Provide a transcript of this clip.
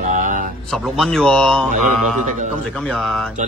啦。 16蚊啫喎，係咯，冇的今時今日。再。